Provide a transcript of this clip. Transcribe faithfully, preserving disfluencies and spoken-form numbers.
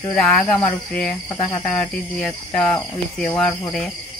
একটু রাগ আমার উপরে, কথা কাটাকাটি দুই একটা হয়েছে। হওয়ার পরে।